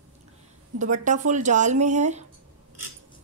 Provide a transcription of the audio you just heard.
दुपट्टा full जाल में है।